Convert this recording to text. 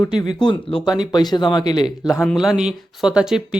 विकून लोकांनी पैसे जमा केले. लहान मुलांनी स्वतःचे.